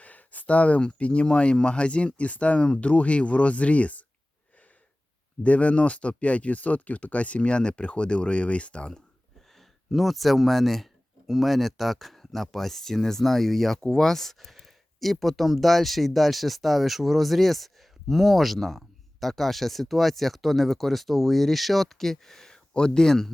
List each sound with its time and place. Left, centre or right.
0.0 s speech: left
5.4 s speech: left
9.6 s speech: centre